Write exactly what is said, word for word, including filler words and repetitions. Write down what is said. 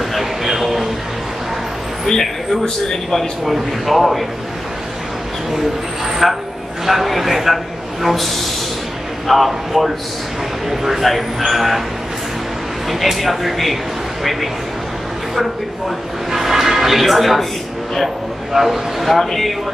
Pero, But yeah, it was still anybody's ball game. Oo eh. So, Daming, daming, ano eh, daming close um, calls ng overtime na in any other game, pwedeng, it could have been called the other way. Yeah. Diba? Dami. Hindi.